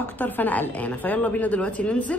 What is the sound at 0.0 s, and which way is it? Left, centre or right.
Speech, centre.